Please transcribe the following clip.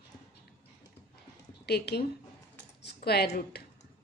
Taking square root.